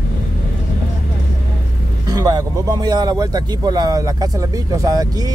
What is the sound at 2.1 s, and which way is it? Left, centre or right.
Speech, centre.